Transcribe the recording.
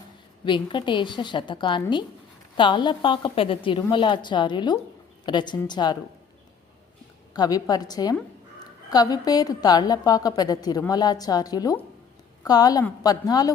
వెంకటేశ శతకాన్ని తాళ్లపాక పెద తిరుమలాచార్యులు రచించారు. కవి పరిచయం. కవి పేరు తాళ్లపాక పెద తిరుమలాచార్యులు. కాలం 14.